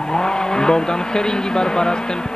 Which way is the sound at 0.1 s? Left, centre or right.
Left.